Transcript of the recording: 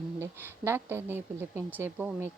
డాక్టర్ని పిలిపించి భూమి.